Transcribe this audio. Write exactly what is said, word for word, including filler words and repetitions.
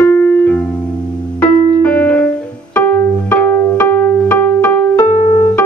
(no speech)